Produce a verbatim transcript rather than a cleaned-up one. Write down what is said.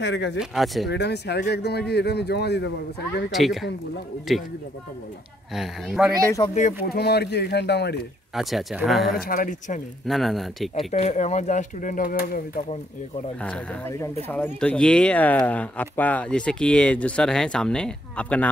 স্যারের কাছে। আছে। তো এটা আমি স্যারকে একদম আর কি এটা আমি জমা দিতে পারবো। স্যারকে আমি কালকে ফোন করলাম, ওই জন্য আর কি ব্যাপারটা বলা। হ্যাঁ হ্যাঁ। আমার এটাই সব থেকে প্রথম আর কি এখানটা আমার এ। আচ্ছা আচ্ছা, হ্যাঁ হ্যাঁ, ছাড়ার ইচ্ছা নেই। না না না, ঠিক ঠিক। একটা আমার যা স্টুডেন্ট হবে হবে আমি তখন ইয়ে করার ইচ্ছা আছে, আমার এখানটা ছাড়ার ইচ্ছা। तो ये आपका जैसे कि ये जो सर हैं सामने, आपका नाम?